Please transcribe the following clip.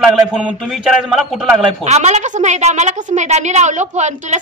लागलाय फोन म्हणून तुम्ही विचारायचं मला कुठं लागलाय फोन. आम्हाला कसं माहित, आम्हाला कसं माहित? आम्ही लावलो फोन तुला.